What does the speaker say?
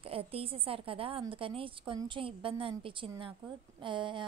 తీసేశారు కదా, అందుకని కొంచెం ఇబ్బంది అనిపించింది నాకు.